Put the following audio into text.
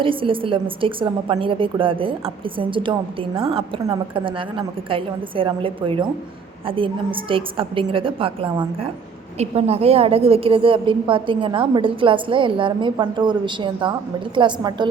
சில சில மிஸ்டேக்ஸ் நம்ம பண்ணிடவே கூடாது. அப்படி செஞ்சிட்டோம் அப்படின்னா அப்புறம் நமக்கு அந்த நகை நமக்கு கையில் வந்து சேராமலே போயிடும். அது என்ன மிஸ்டேக்ஸ் அப்படிங்கிறத பார்க்கலாம் வாங்க. இப்போ நகையை அடகு வைக்கிறது அப்படின்னு பார்த்தீங்கன்னா மிடில் கிளாஸில் எல்லாருமே பண்ணுற ஒரு விஷயந்தான். மிடில் கிளாஸ் மட்டும்.